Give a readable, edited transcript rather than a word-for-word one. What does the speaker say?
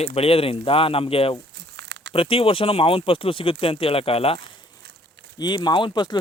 ಬೆಳೆಯೋದ್ರಿಂದ ನಮಗೆ ಪ್ರತಿ ವರ್ಷವೂ ಮಾವಿನ ಫಸಲು ಸಿಗುತ್ತೆ ಅಂತ ಹೇಳೋಕ್ಕಾಗಲ್ಲ. ಈ ಮಾವಿನ ಫಸಲು.